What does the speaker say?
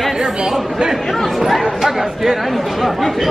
I got scared. I need to run.